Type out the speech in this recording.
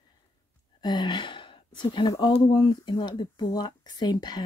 So kind of all the ones in like the black same pair.